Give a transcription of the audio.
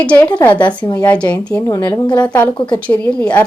ಜೇಡರ ದಾಸಿಮಯ್ಯ ಜಯಂತಿಯನ್ನು ನೆಲಮಂಗಲ ತಾಲೂಕು ಕಚೇರಿಯಲ್ಲಿ.